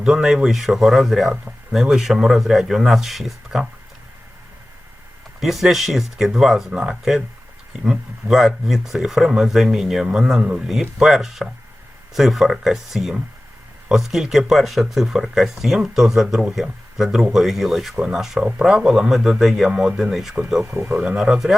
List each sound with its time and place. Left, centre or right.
0.0 s speech: centre
5.4 s speech: centre
20.7 s speech: right
20.9 s speech: centre
21.2 s speech: centre